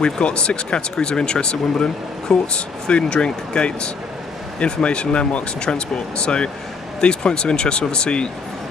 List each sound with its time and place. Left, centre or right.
0.0 s speech: left